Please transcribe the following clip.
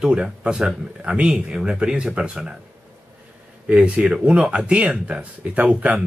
Pasa a mí, en una experiencia personal. Es decir, uno a tientas está buscando.